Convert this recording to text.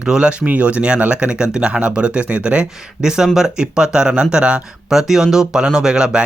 ಗೃಹಲಕ್ಷ್ಮಿ ಯೋಜನೆಯ ನಾಲ್ಕನೇ ಕಂತಿನ ಹಣ ಬರುತ್ತೆ ಸ್ನೇಹಿತರೆ. ಡಿಸೆಂಬರ್ 26ರ ನಂತರ ಪ್ರತಿಯೊಂದು ಫಲಾನುಭವಿಗಳ ಬ್ಯಾಂಕ್.